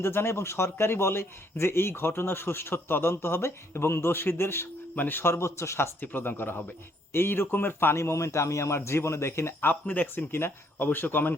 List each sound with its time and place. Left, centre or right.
0.0 s a man's voice: left
5.3 s a man's voice: left
6.0 s speech: left
7.9 s a man's voice: left